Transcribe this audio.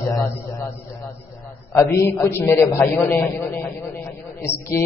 अभी कुछ मेरे भाइयों ने इसकी।